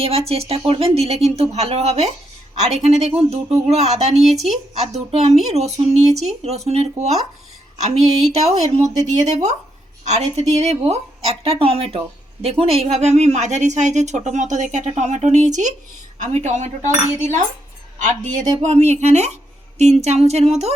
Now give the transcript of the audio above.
এবার চেষ্টা করবেন, দিলে কিন্তু ভালো হবে। আর এখানে দেখুন দু টুকরো আদা নিয়েছি আর দুটো আমি রসুন নিয়েছি, রসুনের কোয়া। আমি এইটাও এর মধ্যে দিয়ে দেব। আর এতে দিয়ে দেব একটা টমেটো। দেখুন এইভাবে আমি মাঝারি সাইজের ছোটো মতো দেখে একটা টমেটো নিয়েছি, আমি টমেটোটাও দিয়ে দিলাম। আর দিয়ে দেবো আমি এখানে 3 চামচের মতো।